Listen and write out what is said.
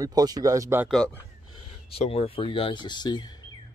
Let me post you guys back up somewhere for you guys to see.